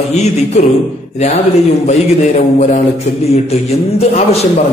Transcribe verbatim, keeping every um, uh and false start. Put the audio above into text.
ഈ ദിക്ർ രാവിലെയും വൈകുന്നേരവും ഒരാൾ ചൊല്ലിയിട്ട് എന്ത് ആവശ്യം പറഞ്ഞു.